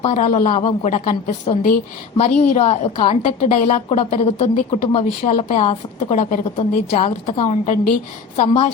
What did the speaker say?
వ్యాపారాల లాభం కూడా కనిపిస్తుంది. మరియు ఈ కాంటాక్ట్ డైలాగ్ కూడా పెరుగుతుంది. కుటుంబ విషయాలపై ఆసక్తి కూడా పెరుగుతుంది. జాగ్రత్తగా ఉండండి.